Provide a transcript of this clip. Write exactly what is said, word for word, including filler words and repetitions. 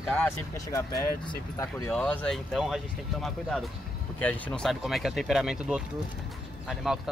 Sempre quer chegar perto, sempre tá curiosa, então a gente tem que tomar cuidado, porque a gente não sabe como é que é o temperamento do outro animal que tá.